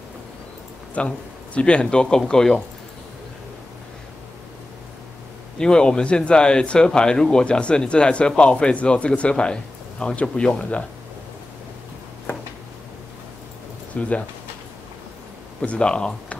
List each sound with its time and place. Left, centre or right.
0.9 s speech: left
5.6 s speech: centre
13.9 s speech: left
15.6 s speech: left